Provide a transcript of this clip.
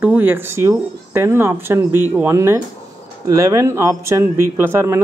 2xu, 10 option B 1, 11 option B plus or minus.